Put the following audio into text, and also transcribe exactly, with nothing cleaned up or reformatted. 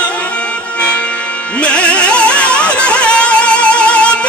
मैं।